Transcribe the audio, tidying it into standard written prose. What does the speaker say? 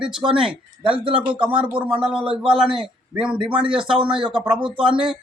కట్టించుకొని దళితులకు కమాన్పూర్ మండలంలో ఇవ్వాలని మేము డిమాండ్ చేస్తూ ఉన్నాం ఈ యొక్క ప్రభుత్వాన్ని.